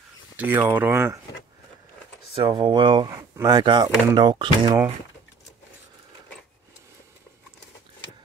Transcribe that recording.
Deodorant, Silverwell, I got window cleaner.